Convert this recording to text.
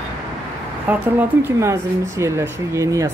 Xatırladım ki, mənzilimiz yerləşir Yeni.